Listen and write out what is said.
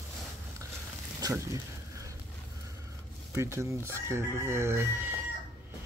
अच्छा जी, पिजन्स के लिए।